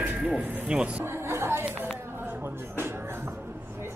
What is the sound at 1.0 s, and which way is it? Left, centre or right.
Chatter, right.